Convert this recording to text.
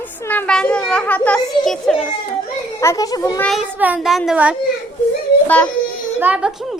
Aynısından bende de var. Hatta sticker'lısı. Arkadaşlar, bunun aynısı benden de var. Bak, ver bakayım.